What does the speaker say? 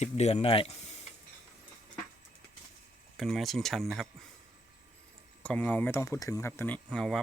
10 เดือนได้ เป็นไม้ชิงชันนะครับ ความเงาไม่ต้องพูดถึงครับตัวนี้เงาวับ